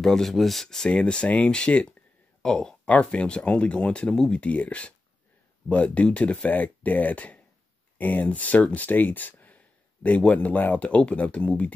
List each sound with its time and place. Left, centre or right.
0.0 s speech: centre